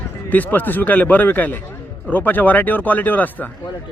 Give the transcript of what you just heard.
30-35 विकायले, बरं विकायले. रोपाच्या व्हरायटीवर, क्वालिटीवर असतं.